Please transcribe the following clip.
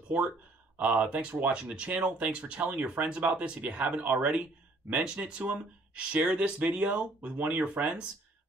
Support. Thanks for watching the channel. Thanks for telling your friends about this. If you haven't already, mention it to them. Share this video with one of your friends.